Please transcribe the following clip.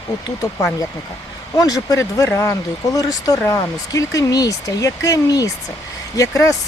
Отут у пам'ятника. Он же перед верандою, коло ресторану, скільки місця, яке місце. Якраз.